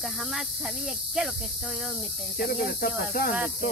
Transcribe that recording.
Jamás sabía qué es lo que estoy yo en mi pensamiento. ¿Qué es lo que le está pasando?